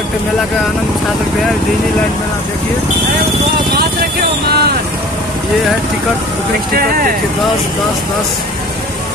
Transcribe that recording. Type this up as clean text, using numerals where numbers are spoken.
मेला का आनंद उठा सकते हैं। डिज्नीलैंड मेला देखिए, ये है ticket, booking ticket देखिए 10 10 10।